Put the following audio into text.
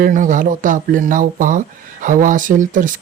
न घालवता आपले नाव पहा. हवा असेल तर.